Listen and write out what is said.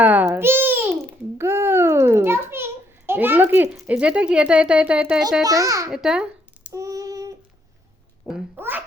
Pink. Good. Pink. এগুলো কি? এই যেটা কি? এটা এটা এটা এটা এটা এটা এটা।